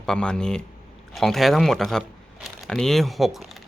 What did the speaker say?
ประมาณนี้ ของแท้ทั้งหมดนะครับ อันนี้6